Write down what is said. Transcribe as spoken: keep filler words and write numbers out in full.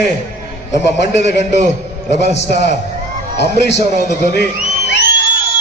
ನಮ್ಮ ಮಂಡ್ಯದ ಗಂಡು ರೆಬಲ್ ಸ್ಟಾರ್ ಅಂಬರೀಶ್ ಅವರ ಒಂದು ಧ್ವನಿ.